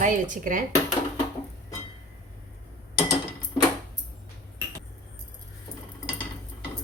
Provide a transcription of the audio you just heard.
கடாய் வச்சுக்கிறேன்.